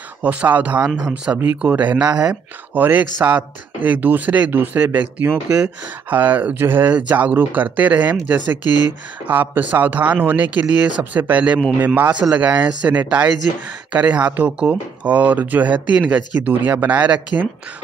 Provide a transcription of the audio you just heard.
और सावधान हम सभी को रहना है और एक साथ एक दूसरे व्यक्तियों के जो है जागरूक करते रहें। जैसे कि आप सावधान होने के लिए सबसे पहले मुंह में मास्क लगाएं, सैनिटाइज करें हाथों को और जो है 3 गज की दूरियां बनाए रखें।